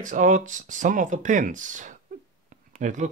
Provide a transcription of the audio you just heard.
Takes out some of the pins. It looks